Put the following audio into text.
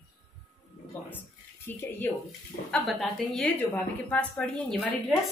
ठीक है, ये हो गई। अब बताते हैं ये जो भाभी के पास पड़ी है ये वाली ड्रेस।